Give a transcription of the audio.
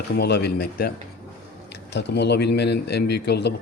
Takım olabilmekte. Takım olabilmenin en büyük yolu da bu.